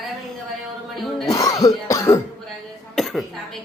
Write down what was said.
இங்க வர 1 மணி 1:30 ஆயிட்டு. அப்ப அதுக்கு பிறகு சமைக்க.